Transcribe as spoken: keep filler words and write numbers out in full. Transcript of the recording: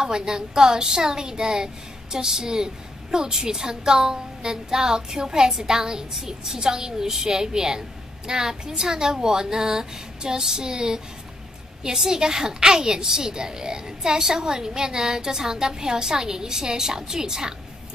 我能够顺利的，就是录取成功，能到 Q Press 当其其中一名学员。那平常的我呢，就是也是一个很爱演戏的人，在生活里面呢，就常跟朋友上演一些小剧场。